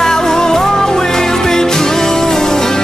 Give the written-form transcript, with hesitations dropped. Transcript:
I will always be true.